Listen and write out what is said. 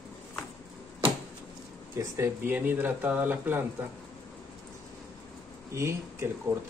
Que esté bien hidratada la planta y que el corte